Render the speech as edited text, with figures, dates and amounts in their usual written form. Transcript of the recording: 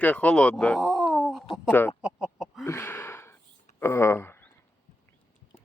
Холодна. Так. А.